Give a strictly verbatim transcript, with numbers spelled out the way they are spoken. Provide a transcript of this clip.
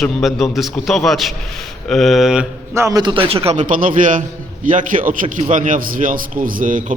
Czym będą dyskutować. E, No a my tutaj czekamy. Panowie, jakie oczekiwania w związku z